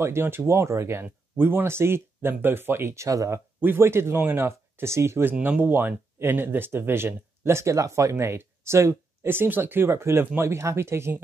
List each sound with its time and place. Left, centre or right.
0.0 s speech: right
1.0 s speech: right
3.6 s speech: right
5.4 s speech: right